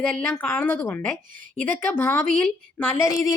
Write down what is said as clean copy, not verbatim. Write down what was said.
ഇതെല്ലാം കാണുന്നത് കൊണ്ട് ഇതൊക്കെ ഭാവിയിൽ നല്ല രീതിയിൽ.